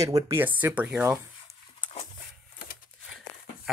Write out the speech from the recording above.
Would be a superhero.